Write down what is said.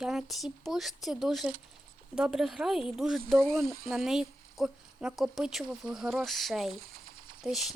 Я на цій пушці дуже добре граю і дуже довго на неї накопичував грошей. Точніше.